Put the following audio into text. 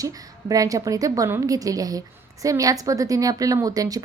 Branch आपण इथे बनवून घेतलेली आहे. सेम याच पद्धतीने आपल्याला मोत्यांची.